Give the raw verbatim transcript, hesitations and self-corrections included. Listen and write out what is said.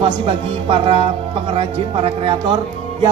Bagi para pengrajin, para kreator.